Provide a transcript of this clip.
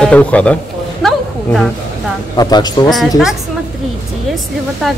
Это уха, да? На уху, да. А так, что у вас интересно? Так, смотрите, если вот так.